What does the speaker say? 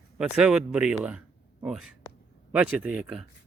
Оце от брила. Ось. Бачите, яка?